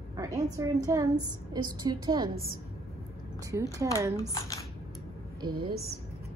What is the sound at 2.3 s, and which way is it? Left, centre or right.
Speech, right.